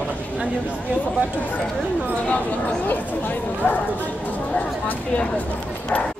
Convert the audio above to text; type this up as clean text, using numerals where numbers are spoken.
A nie zobaczyć sobie? No.